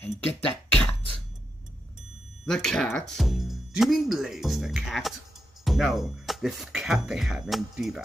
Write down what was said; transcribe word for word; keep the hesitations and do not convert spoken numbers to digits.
And get that cat. The cat? Do you mean Blaze the cat? No, this cat they have named Diva.